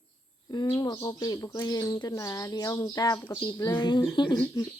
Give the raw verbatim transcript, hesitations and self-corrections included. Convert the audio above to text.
อืมบ่กปีบ่เคยเห็นจนว่าเดียวมึงตาบ่กระปีบเลย